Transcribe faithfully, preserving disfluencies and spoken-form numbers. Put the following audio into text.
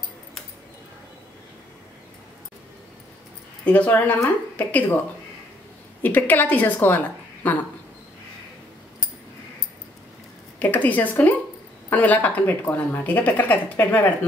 ఇదిగో చూడండి అమ్మా, పిక్క ఇదిగో ఈ పిక్క ఇలా తీసేసుకోవాలి మనం. పిక్క తీసేసుకుని మనం ఇలా పక్కన పెట్టుకోవాలన్నమాట. ఇక పిక్కలు కత్తి పెట్టమే పెడుతున్నాం.